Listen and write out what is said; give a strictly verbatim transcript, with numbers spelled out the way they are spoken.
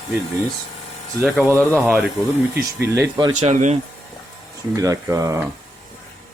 Bildiğiniz. Sıcak havalarda harika olur. Müthiş bir led var içeride. Şimdi bir dakika.